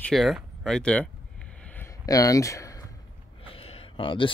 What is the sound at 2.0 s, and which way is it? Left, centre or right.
Speech, left.